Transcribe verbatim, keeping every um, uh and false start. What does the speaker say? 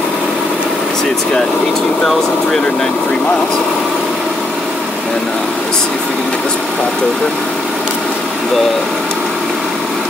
See, it's got eighteen thousand three hundred ninety-three miles. And uh, let's see if we can get this popped open. The